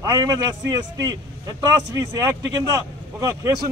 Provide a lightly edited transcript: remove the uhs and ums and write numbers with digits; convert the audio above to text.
ఆయన మీద SC/ST atrocities act కింద ఒక కేసు.